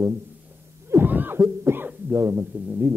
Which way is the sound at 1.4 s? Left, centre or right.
Right.